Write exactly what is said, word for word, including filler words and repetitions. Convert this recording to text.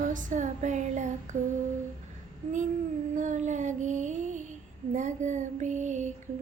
ಹೊಸ ಬೆಳಕು ನಿನ್ನೊಳಗೆ ನಗಬೇಕು.